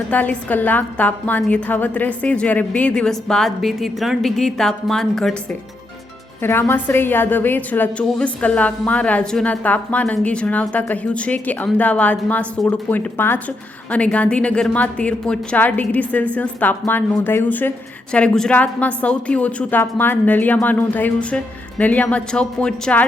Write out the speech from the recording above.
48 કલાક તાપમાન યથાવત રહેશે, જ્યારે 2 દિવસ બાદ 2થી 3 ડિગ્રી તાપમાન ઘટશે. રામાશ્રય યાદવે છેલ્લા 24 કલાકમાં રાજ્યોના તાપમાન અંગે જણાવતા કહ્યું છે કે અમદાવાદમાં 16.5 અને ગાંધીનગરમાં 13.4 ડિગ્રી સેલ્સિયસ તાપમાન નોંધાયું છે, જ્યારે ગુજરાતમાં સૌથી ઓછું તાપમાન નલિયામાં નોંધાયું છે. નલિયામાં 6.4.